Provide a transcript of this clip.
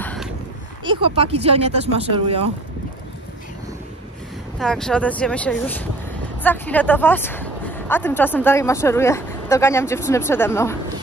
I chłopaki dzielnie też maszerują. Także odezwiemy się już za chwilę do Was. A tymczasem dalej maszeruję. Doganiam dziewczyny przede mną.